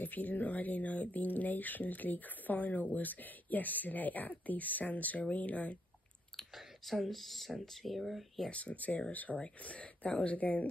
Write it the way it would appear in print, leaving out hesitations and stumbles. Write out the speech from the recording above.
If you didn't already know, the Nations League final was yesterday at the San Siro? Yes, San Siro, sorry. That was against